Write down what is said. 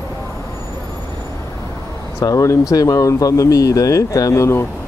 So I run him same I run from the media, eh? Cause I don't know.